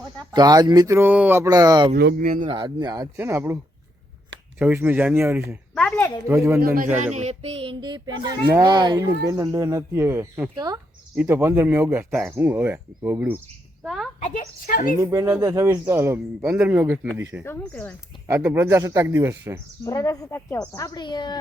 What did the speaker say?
તો આજ મિત્રો આપણા વ્લોગની અંદર આજ છે ને આપણું 26મી જાન્યુઆરી છે, ધ્વજવંદન છે આજે આપણું. Happy independence. ના, ઇન્ડિપેન્ડન્ટ ડે નથી હવે. તો? એ તો 15મી ઓગસ્ટ થાય. હું હવે ગોબડું. તો? આજે ઇન્ડિપેન્ડન્ટ ડે 26, 15મી ઓગસ્ટ ના દિવસે. તો શું કહેવાય? આ તો પ્રજાસત્તાક દિવસ છે. પ્રજાસત્તાક કેવો? આપણી.